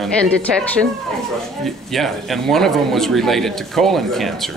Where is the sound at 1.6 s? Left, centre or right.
Centre.